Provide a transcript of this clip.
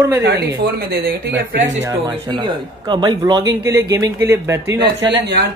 में दे देंगे। 34 में दे देंगे, ठीक है, फ्रेश स्टॉक है, ठीक है भाई। व्लॉगिंग के लिए, गेमिंग के लिए बेहतरीन ऑप्शन है। यार।